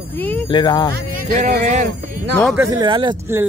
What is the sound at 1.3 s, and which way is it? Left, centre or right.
Speech, right.